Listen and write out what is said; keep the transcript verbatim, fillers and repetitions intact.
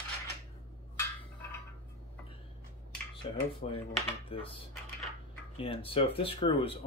So hopefully we'll get this in. So if this screw was